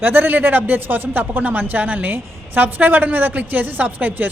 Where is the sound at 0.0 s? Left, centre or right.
Right.